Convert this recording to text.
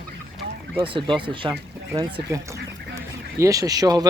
Досить-досить ще, в принципі. Є ще з чого.